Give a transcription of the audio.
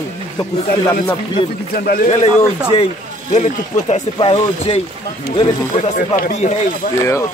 Tankou silab nan pye m. Rele yo J, rele tout pwotay se pa OJ. Rele tout pwotay se pa B-A. Yeah.